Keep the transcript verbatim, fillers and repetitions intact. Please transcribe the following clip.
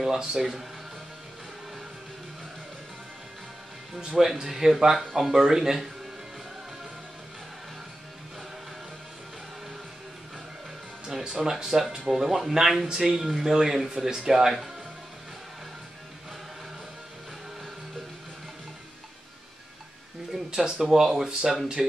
Last season. I'm just waiting to hear back on Barini. And it's unacceptable. They want nineteen million for this guy. I'm going to test the water with seventeen.